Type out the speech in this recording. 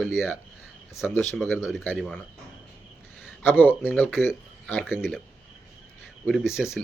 വലിയ സന്തോഷം പകരുന്ന ഒരു കാര്യമാണ്. അപ്പോൾ നിങ്ങൾക്ക് ആർക്കെങ്കിലും ഒരു ബിസിനസ്സിൽ